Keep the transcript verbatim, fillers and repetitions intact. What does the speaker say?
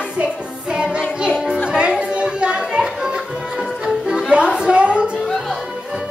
Six, seven, eight. Turn the under. Waltz hold.